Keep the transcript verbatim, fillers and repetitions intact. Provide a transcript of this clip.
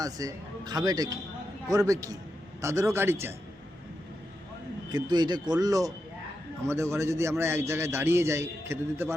আছে, খাবেটা কি, করবে কি? তাদেরও গাড়ি চাই। কিন্তু এটা করলো আমাদের ঘরে যদি আমরা এক জায়গায় দাঁড়িয়ে যাই, খেতে দিতে পারবো।